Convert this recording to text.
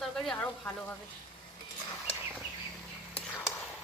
তরকারি আরও ভালো হবে।